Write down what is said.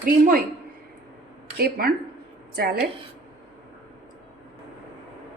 Cream હોય તે પણ ચાલે.